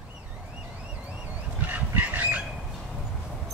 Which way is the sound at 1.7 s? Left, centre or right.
Centre.